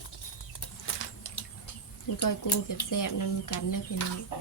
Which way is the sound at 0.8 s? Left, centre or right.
Left.